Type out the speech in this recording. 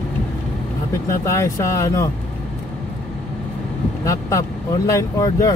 Lapit na tayo sa ano, laptop online order.